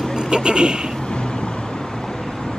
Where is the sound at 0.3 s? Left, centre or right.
Right.